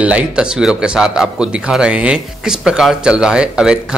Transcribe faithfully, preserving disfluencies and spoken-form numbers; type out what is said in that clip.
Live तस्वीरों के साथ आपको दिखा रहे हैं किस प्रकार चल रहा है अवैध।